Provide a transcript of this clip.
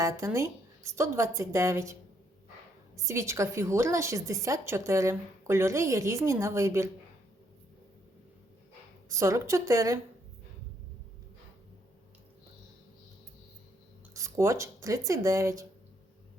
Плетений 129. Свічка фігурна 64. Кольори є різні на вибір. 44. Скотч 39.